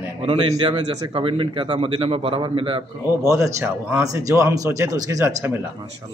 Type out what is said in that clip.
उन्होंने इंडिया में जैसे कमिटमेंट किया था, मदीना में बराबर मिला आपको? वो बहुत अच्छा, वहाँ से जो हम सोचे तो उसके से अच्छा मिला।